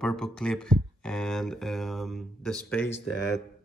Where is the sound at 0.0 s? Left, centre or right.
Centre.